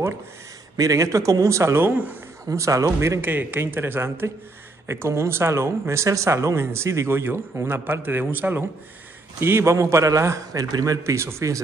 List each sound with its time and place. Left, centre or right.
0.7 s a man's voice: right
2.4 s a man's voice: right
3.2 s a man's voice: right
11.1 s a man's voice: right